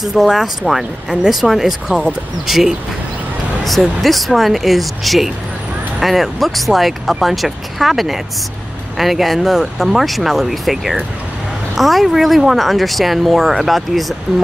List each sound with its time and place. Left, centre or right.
0.0 s speech: centre